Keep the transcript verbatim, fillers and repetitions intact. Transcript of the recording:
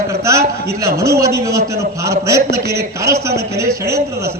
करता इथल्या मनुवादी व्यवस्थेनं फार प्रयत्न केले, कारस्थानं केले, षडयंत्र रचले.